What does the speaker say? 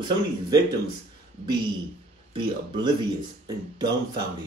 Some of these victims be oblivious and dumbfounded.